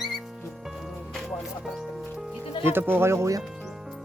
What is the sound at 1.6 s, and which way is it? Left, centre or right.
Speech, centre.